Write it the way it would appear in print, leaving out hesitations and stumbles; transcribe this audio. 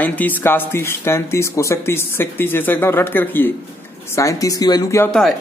Sin 30, cos 30, tan 30, cosec 30, sec 30, ऐसा एकदम रट के रखिए। साइन 30 की वैल्यू क्या होता है?